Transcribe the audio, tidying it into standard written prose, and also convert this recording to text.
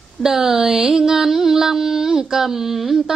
Đời ngắn long cầm.